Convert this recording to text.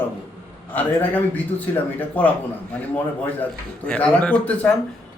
আর এর আগে আমি ভীতু ছিলাম, এটা করাবো না, মানে মনে ভয় লাগতো। তো যারা করতে চান।